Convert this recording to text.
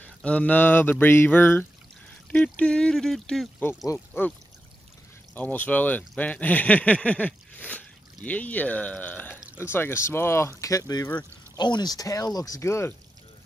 Another beaver. Do, do, do, do, do. Whoa, whoa, whoa. Almost fell in. Yeah. Looks like a small kit beaver. Oh, and his tail looks good.